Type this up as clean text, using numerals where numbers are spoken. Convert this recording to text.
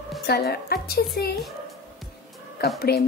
Colour अच्छे से कपड़े में।